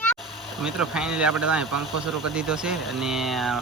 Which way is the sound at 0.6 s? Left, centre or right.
Centre.